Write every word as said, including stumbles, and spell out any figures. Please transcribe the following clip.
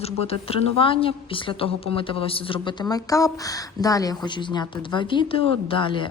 Зробити тренування, після того помити волосся, зробити мейкап. Далі я хочу зняти два відео, далі.